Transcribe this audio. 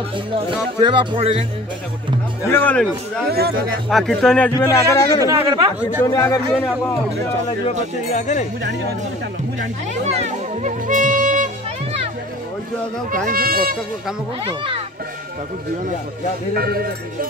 ସେ ବା ପଳେଇଲେଣି। କିଏ ଗଲେଣି? କୀର୍ତ୍ତନିଆ ଯିବେନି ଆଗରେ? ଆଗରେ କୀର୍ତ୍ତନିଆ ଆଗରେ ଯିବେନି, ଯିବ ପଛେ ଆଗରେ। କାହିଁକି କଷ୍ଟ କାମ କରୁଛ, ତାକୁ ଦିଅ ନା। ଧୀରେ ଧୀରେ।